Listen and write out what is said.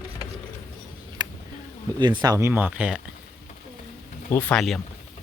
มื้ออื่นเช้ามีหมอกแท้ อู้ฟ้าเหลี่ยม